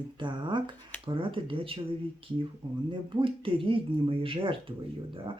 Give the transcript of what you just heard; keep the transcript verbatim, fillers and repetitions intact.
Так, порада для чоловіків. О, не будьте рідні мої жертвою. Да?